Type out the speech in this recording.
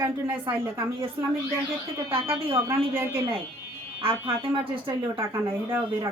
অ্যাকাউন্টে নেয় 4 লাখ। আমি ইসলামিক ব্যাংকের থেকে টাকা দিই, অগ্রণী ব্যাংকে নেয়, আর ফাতেমা টেক্সটাইলেও টাকা নেয়, এটাও বেরা।